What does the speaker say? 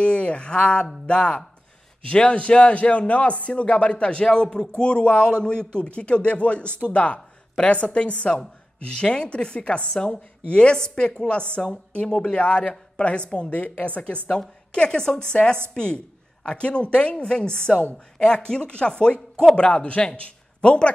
Errada. Jean, Jean, Jean, eu não assino Gabarita Gel, eu procuro aula no YouTube. O que que eu devo estudar? Presta atenção. Gentrificação e especulação imobiliária para responder essa questão, que é questão de CESP. Aqui não tem invenção, é aquilo que já foi cobrado, gente. Vamos para